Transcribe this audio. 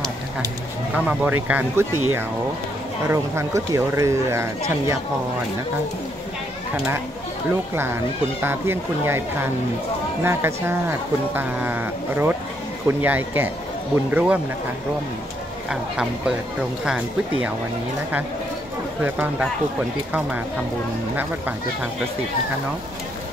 นะคะก็มาบริการก๋วยเตี๋ยวโรงทานก๋วยเตี๋ยวเรือชัญญาพรนะคะ คณะลูกหลานคุณตาเที่ยงคุณยายพันธ์นาคชาติ คุณตารถ คุณยายแกะบุญร่วมนะคะ ร่วม ทำเปิดโรงทานก๋วยเตี๋ยววันนี้นะคะ เพื่อต้อนรับผู้คนที่เข้ามาทำบุญณวัดป่าจุฑาประสิทธิ์นะคะเนาะ